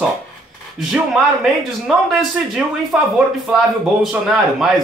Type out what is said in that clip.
Só. Gilmar Mendes não decidiu em favor de Flávio Bolsonaro, mas